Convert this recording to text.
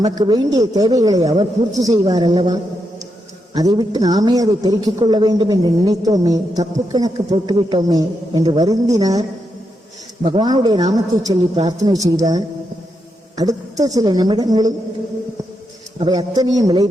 நமக்கு வேண்டிய தேவைகளை அவர் பூர்த்தி செய்வார் அல்லவா? அதை விட்டு நாமே அதை பெருக்கிக் கொள்ள வேண்டும் என்று நினைத்தோமே, தப்பு கணக்கு போட்டுவிட்டோமே என்று வருந்தினார். பகவானுடைய நாமத்தை சொல்லி பிரார்த்தனை செய்தார். அடுத்த சில நிமிடங்களில் அவை அத்தனையும் விலை.